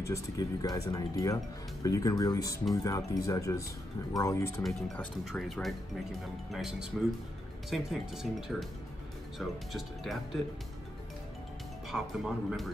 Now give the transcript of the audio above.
Just to give you guys an idea, but you can really smooth out these edges. We're all used to making custom trays, right? Making them nice and smooth. Same thing, it's the same material. So just adapt it, pop them on. Remember,